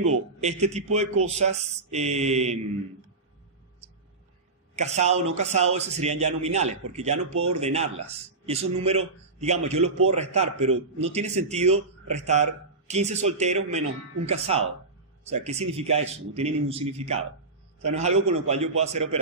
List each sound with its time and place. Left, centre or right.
0.4 s a man's voice: right
4.7 s a man's voice: right